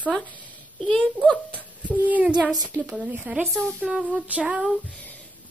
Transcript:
И е гуд. И надявам се клипа да ви хареса отново. Чао!